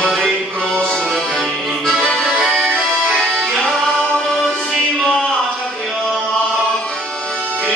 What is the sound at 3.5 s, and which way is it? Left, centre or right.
Music, centre.